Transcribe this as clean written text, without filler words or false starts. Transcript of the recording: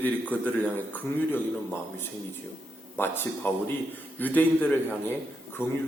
그들을 향해 긍휼히 여기는 마음이 생기지요. 마치 바울이 유대인들을 향해 긍휼